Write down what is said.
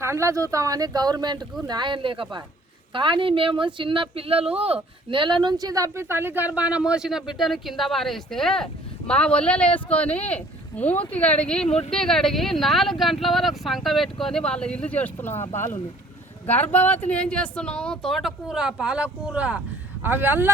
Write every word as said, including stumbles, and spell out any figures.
కండ్ల చూద్దామని గవర్నమెంట్కు న్యాయం లేకపోయా. కానీ మేము చిన్న పిల్లలు నెల నుంచి తప్పి తల్లి గర్భాన మోసిన బిడ్డను కింద పారేస్తే మా ఒళ్ళెలు వేసుకొని మూతి కడిగి ముడ్డి కడిగి నాలుగు గంటల వరకు సంక పెట్టుకొని వాళ్ళ ఇల్లు చేస్తున్నాం. ఆ బాలుని గర్భవతిని ఏం చేస్తున్నాం? తోటకూర, పాలకూర అవెల్లా.